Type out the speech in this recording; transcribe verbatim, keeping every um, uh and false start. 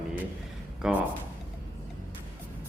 นี้ก็